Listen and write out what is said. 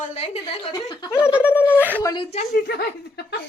হলুদ জল দিতে হয়।